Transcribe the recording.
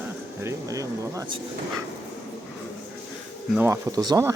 Рівно, рівно 12. Нова фотозона.